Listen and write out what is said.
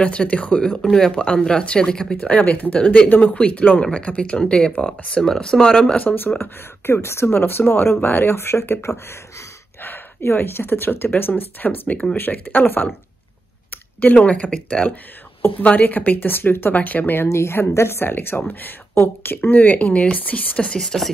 137 och nu är jag på andra, tredje kapitlet. Jag vet inte, de är skitlånga de här kapitlen. Det var summan av summarum. Alltså, gud, summan av summarum, vad är det jag försöker prata? Jag är jättetrött, jag ber så hemskt mycket om ursäkt. I alla fall, det är långa kapitel. Och varje kapitel slutar verkligen med en ny händelse liksom. Och nu är jag inne i det sista, sista, sista.